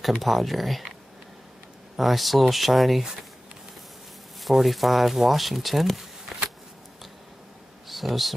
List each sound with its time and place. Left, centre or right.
0.2 s speech: centre
2.0 s speech: centre
4.4 s speech: centre
7.9 s speech: centre